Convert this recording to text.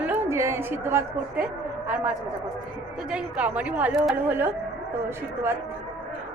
যে সিদ্ধ ভাত করতে আর মাছ ভাজা করতে। তো যাই হোক, আমারই ভালো ভালো হলো। তো সিদ্ধ ভাত।